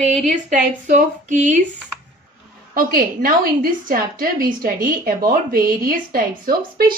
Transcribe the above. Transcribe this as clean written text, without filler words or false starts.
Various types of keys. Okay, now in this chapter we study about various types of special.